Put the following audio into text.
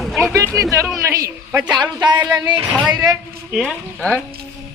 ઉબેટની જરૂર નહીં. પણ ચાલુ થાય એટલે નહીં ખવાઈ રે. એ. હા.